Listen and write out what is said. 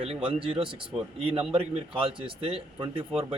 1064 ఈ నంబర్కి మీరు కాల్ చేస్తే 24/